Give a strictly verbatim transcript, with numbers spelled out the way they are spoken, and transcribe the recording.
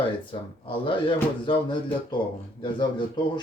Але я його взяв не для того. Я взяв для того,